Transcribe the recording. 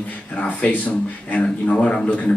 And I face him, and you know what? I'm looking to